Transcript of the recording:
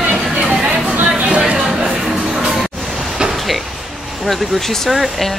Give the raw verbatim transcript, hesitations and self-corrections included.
Okay, we're at the grocery store and